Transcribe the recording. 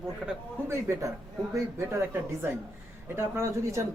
বোরখাটা খুবই বেটার, খুবই বেটার একটা ডিজাইন। এটা আপনারা যদি চান।